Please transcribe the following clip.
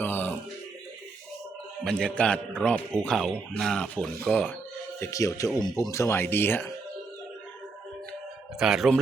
ก็ บรรยากาศรอบภูเขาหน้าฝนก็จะเขียวชอุ่มพุ่มสวายดีฮะ อากาศร่ม